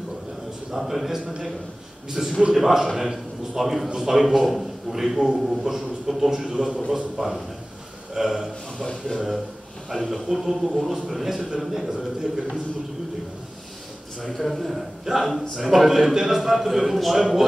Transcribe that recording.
Ne, se da prenesti na njega. Mislim, sigurno je vaša, ne, v osnovi bo, bom rekel, bo prišel gospod Tomšič do vas, pa vas odpali, ne. Ampak ali lahko to odgovornost prenesete na njega, zaradi tega, ker ni zagotovil tega, ne? Zaenkrat ne, ne. Ja, ampak to je tudi ena stvar, ki bi jo po mojem.